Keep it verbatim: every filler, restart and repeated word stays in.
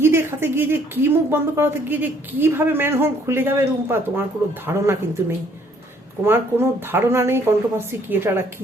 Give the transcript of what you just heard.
দেখাতে গিয়ে যে কি মুখ বন্ধ করাতে গিয়ে যে কীভাবে ম্যানহোল খুলে যাবে রুম্পা, তোমার কোনো ধারণা কিন্তু নেই। তোমার কোনো ধারণা নেই কন্ট্রোভার্সি ক্রিয়েটাররা কি।